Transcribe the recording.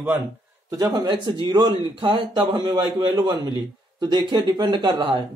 1। तो जब हम x 0 लिखा है तब हमें y की वैल्यू 1 मिली। तो देखिए डिपेंड कर रहा है।